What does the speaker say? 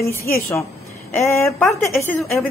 Ενισχύσω. Πάρτε εσείς,